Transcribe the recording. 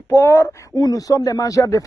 Porcs ou nous sommes des mangeurs de.